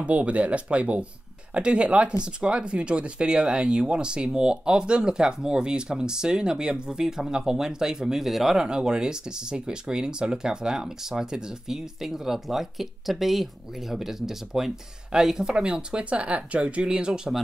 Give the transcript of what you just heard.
On board with it. Let's play ball. I do hit like and subscribe if you enjoyed this video and you want to see more of them. Look out for more reviews coming soon. There'll be a review coming up on Wednesday for a movie that I don't know what it is 'cause it's a secret screening, so look out for that. I'm excited. There's a few things that I'd like it to be. Really hope it doesn't disappoint. You can follow me on Twitter at Joe Julians, also my